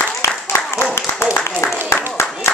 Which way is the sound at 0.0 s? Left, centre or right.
Left.